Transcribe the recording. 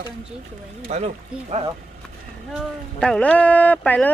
Tàu lơ, pais lơ.